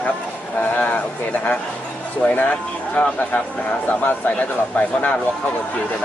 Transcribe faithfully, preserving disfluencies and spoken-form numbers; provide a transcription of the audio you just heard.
ครับอ่าโอเคนะฮะสวยนะชอบนะครับนะฮะสามารถใส่ได้ตลอดไปเพราะหน้าล็อกเข้ากับคิวเลยนะ